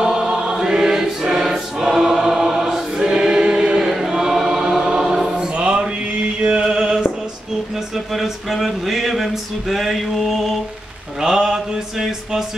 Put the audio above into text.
Маріє, заступниця перед справедливим суддею, радуйся і спаси.